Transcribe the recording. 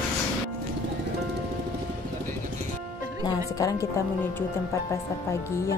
Nah, sekarang kita menuju tempat pasar pagi yang